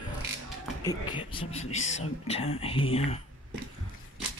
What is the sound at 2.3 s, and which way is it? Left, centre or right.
Speech, centre.